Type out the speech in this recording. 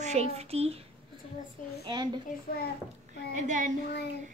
Safety. And then.